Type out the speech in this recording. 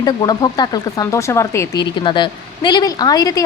ഗുണഭോക്താക്കൾക്ക് സന്തോഷവാർത്ത എത്തിയിരിക്കുന്നത്. നിലവിൽ 1000.